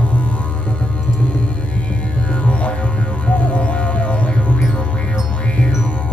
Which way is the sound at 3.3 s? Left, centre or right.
Left.